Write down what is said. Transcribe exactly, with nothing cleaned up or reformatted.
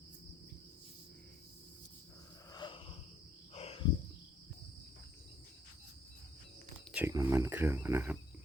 เช็คน้ำมันเครื่องก่อนนะครับ